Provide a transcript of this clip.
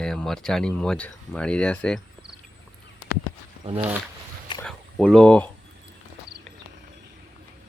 મરચાની મોજ માણી રહ્યા છે. અને ઓલો.